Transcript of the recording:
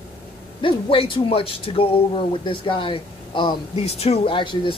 There's way too much to go over with this guy. These two, actually.